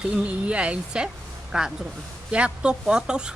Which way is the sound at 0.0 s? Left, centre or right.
Centre.